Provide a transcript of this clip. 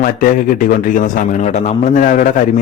മറ്റേയൊക്കെ കിട്ടിക്കൊണ്ടിരിക്കുന്ന സമയമാണ് കേട്ടോ. നമ്മളിന്ന് രാവിലെ കരിമീൻ.